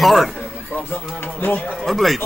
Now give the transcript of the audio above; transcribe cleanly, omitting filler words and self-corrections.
Hard. No. Blade.